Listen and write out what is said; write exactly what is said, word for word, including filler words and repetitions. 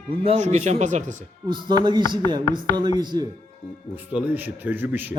Şu geçen Bunlar usta- pazartesi. Ustalık işi de, ustalık işi. Ustalığı işi, tecrübe işi.